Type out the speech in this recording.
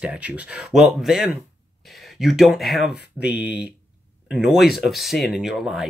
statues. Well, then you don't have the noise of sin in your life.